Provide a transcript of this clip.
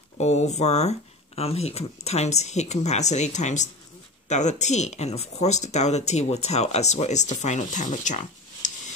over heat times heat capacity times delta T. And of course, the delta T will tell us what is the final temperature.